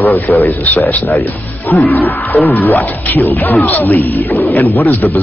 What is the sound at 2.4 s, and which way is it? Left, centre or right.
Speech, left.